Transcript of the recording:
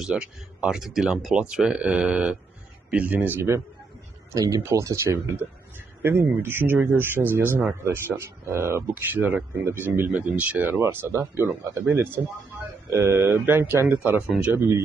Artık Dilan Polat ve bildiğiniz gibi Engin Polat'a çevrildi. Dediğim gibi düşünce ve görüşlerinizi yazın arkadaşlar. Bu kişiler hakkında bizim bilmediğimiz şeyler varsa da yorumlarda belirtin. Ben kendi tarafımca bir bilgi